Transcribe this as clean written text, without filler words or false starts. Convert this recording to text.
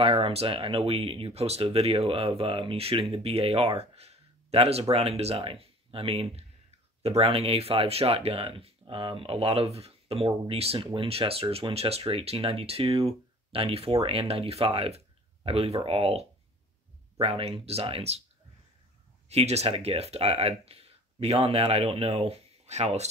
Firearms. I know you posted a video of me shooting the BAR. That is a Browning design. I mean, the Browning A5 shotgun, a lot of the more recent Winchesters, Winchester 1892, 94, and 95, I believe are all Browning designs. He just had a gift. I beyond that, I don't know how else.